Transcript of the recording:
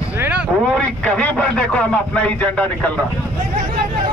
पूरी कहीं पर देखो हम अपना ही झंडा निकल रहा।